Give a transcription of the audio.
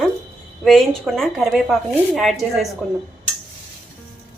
వేయించుకున్న కరివేపాకుని యాడ్ చేసేసుకుందాం.